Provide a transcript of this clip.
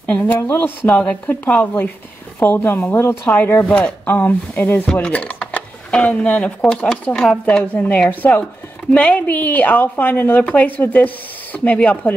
And they're a little snug. I could probably fold them a little tighter, but it is what it is. And then, of course, I still have those in there. So maybe I'll find another place with this. Maybe I'll put